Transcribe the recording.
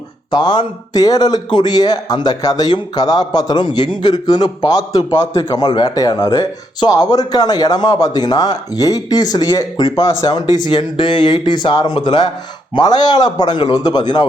தான் தேடலுக்குரிய அந்த கதையும் கதாபாத்திரம் எங்கே இருக்குதுன்னு பார்த்து பார்த்து கமல் வேட்டையானார். ஸோ அவருக்கான இடமா பார்த்தீங்கன்னா 80ஸ்லேயே, குறிப்பாக 70s end 80s ஆரம்பத்தில் மலையாள படங்கள் வந்து பார்த்திங்கன்னா.